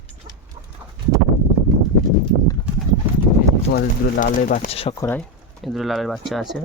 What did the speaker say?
তোমাদের দুটো লালের বাচ্চা শখ করায়, এই দুটো লালের বাচ্চা আছে।